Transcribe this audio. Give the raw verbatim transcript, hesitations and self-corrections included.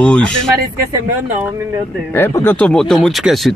Ave Maria esqueceu meu nome, meu Deus. É porque eu tô, tô muito esquecido.